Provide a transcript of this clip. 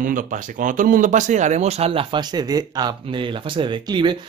Mundo pase. Cuando todo el mundo pase, llegaremos a la fase de declive.